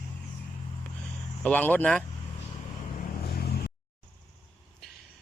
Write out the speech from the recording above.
ระวังรถนะ